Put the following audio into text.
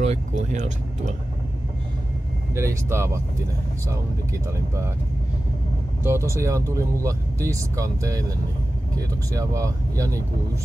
Roikkuu hienosti tuo 400 wattinen Soundigitalin pääte. Tuo tosiaan tuli mulla Diskan teille, niin kiitoksia vaan Jani.